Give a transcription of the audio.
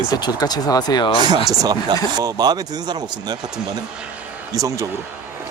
이렇게 좆같이 해석하세요. 아, 죄송합니다. 마음에 드는 사람 없었나요? 같은 반에? 이성적으로?